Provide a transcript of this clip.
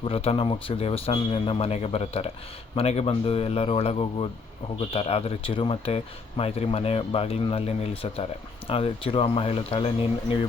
ವ್ರತನ ಮುಗಿಸಿ ದೇವಸ್ಥಾನದಿಂದ ಮನೆಗೆ ಬರುತ್ತಾರೆ. ಮನೆಗೆ ಬಂದು ಎಲ್ಲರೂ ಒಳಗೆ ಹೋಗುತ್ತಾರೆ. ಆದರೆ ಚಿರು ಮತ್ತು ಮೈತ್ರಿ ಮನೆ ಬಾಗಿಲಿನಲ್ಲಿ ನಿಲ್ಲಿಸುತ್ತಾರೆ. ಆದರೆ ಚಿರು ಅಮ್ಮ ಹೇಳುತ್ತಾಳೆ, ನೀನು.